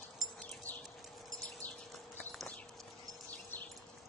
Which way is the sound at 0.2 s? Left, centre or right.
Centre.